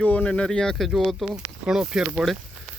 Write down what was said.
જુઓ અને નરી આંખે જુઓ તો ઘણો ફેર પડે.